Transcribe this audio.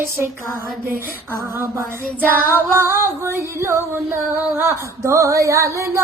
সেখানে আমার যাওয়া হইল না দয়াল।